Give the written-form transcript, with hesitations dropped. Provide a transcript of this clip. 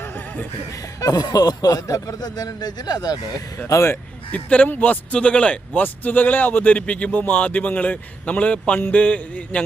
അതിന്റെ അപ്പുറത്ത് എന്തെങ്കിലും ഉണ്ടെങ്കിൽ അതാണ്. അതെ, ഇത്തരം വസ്തുതകളെ അവതരിപ്പിക്കുമ്പോൾ മാധ്യമങ്ങൾ നമ്മൾ പണ്ട്.